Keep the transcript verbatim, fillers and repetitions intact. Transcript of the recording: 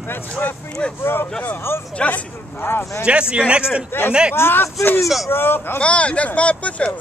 That's five for you, bro. Jesse. Jesse, Jesse, you're next. In, you're next. Five for you, bro. Five. That's five push-ups.